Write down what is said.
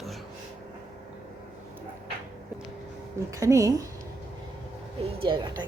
এখানে এই জায়গাটা।